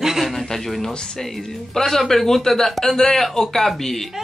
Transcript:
Nós tá de olho em vocês, viu? Próxima pergunta é da Andrea Okabe.